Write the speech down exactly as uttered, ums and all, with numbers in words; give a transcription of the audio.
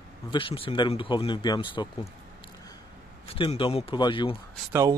W Wyższym Seminarium Duchownym w Białymstoku. W tym domu prowadził stałą.